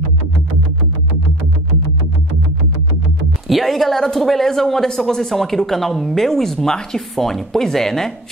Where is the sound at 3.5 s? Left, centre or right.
Centre.